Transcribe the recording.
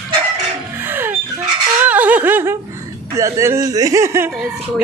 Si Ate Elsie.